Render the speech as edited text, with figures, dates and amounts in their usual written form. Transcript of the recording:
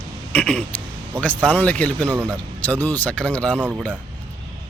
ఒక స్థానంలోకి వెళ్ళిపోయిన వాళ్ళు ఉన్నారు. చదువు సక్రంగా రాని వాళ్ళు కూడా.